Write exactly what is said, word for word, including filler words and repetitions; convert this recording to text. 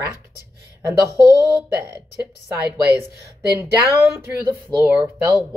Cracked, and the whole bed tipped sideways. Then down through the floor fell.